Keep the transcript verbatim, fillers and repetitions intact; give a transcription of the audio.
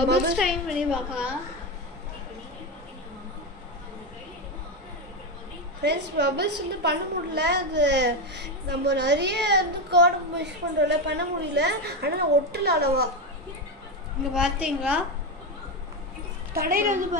Bubbles try பண்ணி பார்க்கலாம். Friends, bubbles வந்து பண்ண முடியல. அது நம்ம நிறைய வந்து கார்டு மிக்ஸ் பண்ணுறோம்ல, பண்ண முடியல. ஆனால் ஒட்டல அளவா. இங்கே பார்த்தீங்களா, கடையில் வந்து.